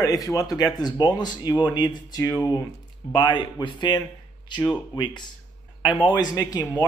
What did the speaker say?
If you want to get this bonus, you will need to buy within 2 weeks. I'm always making more.